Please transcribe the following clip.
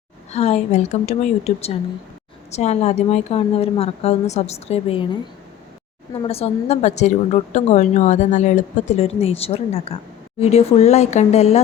Hi, welcome to my YouTube channel. Channel ആദ്യമായി കാണുന്നവർ മറക്കാതെ ഒന്ന് സബ്സ്ക്രൈബ് ചെയ്യണേ. നമ്മുടെ സ്വന്തം പച്ചരി കൊണ്ട് ഒട്ടും കുഴഞ്ഞു പോകാതെ നല്ല എളുപ്പത്തിലൊരു നെയ്ച്ചോറ് ഉണ്ടാക്കാം. വീഡിയോ ഫുള്ളായി കണ്ട് എല്ലാ